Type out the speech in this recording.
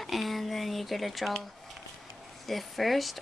And then you're going to draw the first